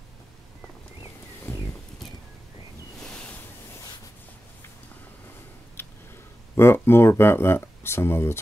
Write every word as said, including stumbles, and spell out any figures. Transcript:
Well, more about that some other time.